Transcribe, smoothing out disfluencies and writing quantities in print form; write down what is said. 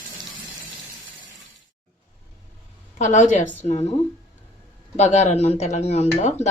పలావ్ చేస్తున్నాను, బగారన్నం తెలంగాణలో.